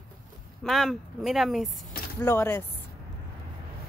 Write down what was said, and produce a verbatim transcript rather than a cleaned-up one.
Mam, mira mis flores.